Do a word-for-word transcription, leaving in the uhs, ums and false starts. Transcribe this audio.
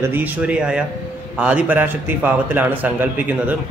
ജഗദീശ്വരിയായ ആദിപരാശക്തി ഭാവത്തിലാണ് സങ്കല്പിക്കുന്നത്.